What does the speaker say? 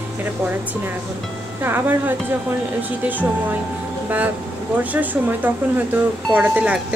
এটা পরাচ্ছি না এখন। তা আবার হয়তো যখন শীতের সময় বা বর্ষার সময় তখন হয়তো পরাতে লাগতে।